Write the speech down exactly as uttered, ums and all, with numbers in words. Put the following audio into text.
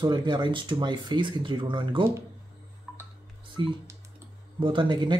So let me arrange to my face in three, two, one, go. See, both are neck in neck.